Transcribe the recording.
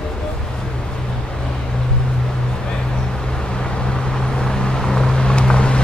(no speech)